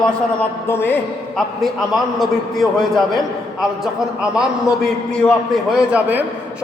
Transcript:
ভালোবাসার মাধ্যমে আপনি আমার নবীর প্রিয় হয়ে যাবেন। আর যখন আমার নবীর প্রিয় আপনি হয়ে যাবেন,